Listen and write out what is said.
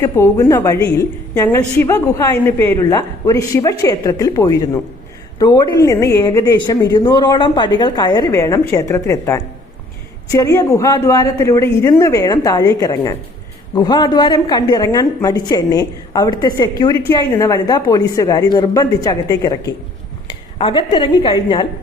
പോകുന്ന വഴിയിൽ ഞങ്ങൾ ശിവഗുഹ എന്നു പേരുള്ള ഒരു ശിവക്ഷേത്രത്തിൽ പോയിരുന്നു. റോഡിൽ നിന്ന് ഏകദേശം 200ഓളം പടികൾ കയറി വേണം ക്ഷേത്രത്തിലെത്താൻ. ചെറിയ ഗുഹാദ്വാരത്തിലൂടെ ഇരുന്ന് വേണം താഴേക്കിറങ്ങാൻ. ഗുഹാദ്വാരം കണ്ടിറങ്ങാൻ മടിച്ച എന്നെ അവിടുത്തെ സെക്യൂരിറ്റിയായി നിന്ന വനിതാ പോലീസുകാരി നിർബന്ധിച്ച് അകത്തേക്കിറക്കി. അകത്തിറങ്ങി കഴിഞ്ഞാൽ